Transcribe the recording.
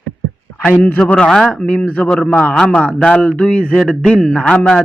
আইন জবর আ, মিম জবর মা, আমা, দাল দুই জের দিন, আমা।